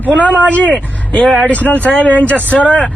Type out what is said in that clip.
पुन्हा माझी ॲडिशनल साहेब यांच्या सर.